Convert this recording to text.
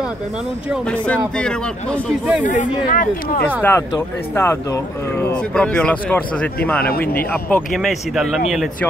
Ma non c'è un per sentire qualcosa, non si sente niente. È stato proprio la scorsa settimana, quindi a pochi mesi dalla mia elezione.